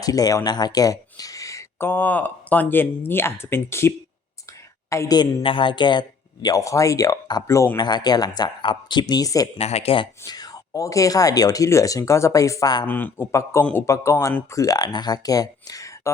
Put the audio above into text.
ที่แล้วนะคะแก ก็ตอนเย็นนี่อาจจะเป็นคลิป ไอเดนนะคะแกเดี๋ยวค่อยเดี๋ยวอัพลงนะคะ แกหลังจากอัพคลิปนี้เสร็จนะคะแก โอเคค่ะ เดี๋ยวที่เหลือฉันก็จะไปฟาร์มอุปกรณ์เผื่อนะคะแก